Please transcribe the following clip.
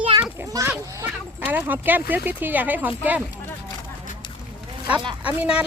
หอมแก้ม มาแล้วหอมแก้มซื้อพิธีอยากให้หอมแก้ม ครับอามีนา